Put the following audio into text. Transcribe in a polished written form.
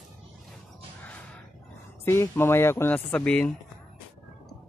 See, mamaya ko na sasabihin.